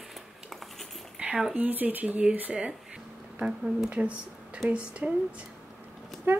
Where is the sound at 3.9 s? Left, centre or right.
Right.